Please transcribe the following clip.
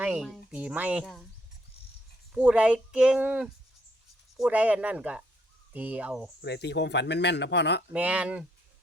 ปีใหม่ จ้ะ ผู้ใดเก่ง ผู้ใดอันนั้นก็ตีเอา เลยตีความฝันแม่นๆนะพ่อเนาะ แมน